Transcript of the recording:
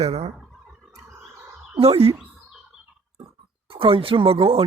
No i w końcu mogą oni.